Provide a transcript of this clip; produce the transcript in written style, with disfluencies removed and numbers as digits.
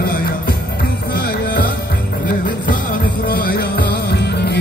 ܟܠ ܚܝܐ، ܠܐ ܝܘܢ ܚܕ ܢܘܟܪܝܐ.